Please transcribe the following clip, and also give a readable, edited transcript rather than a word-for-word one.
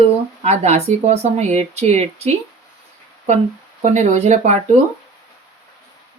ఆ దాసి కోసము ఏడ్చి ఏడ్చి కొన్ని రోజుల పాటు.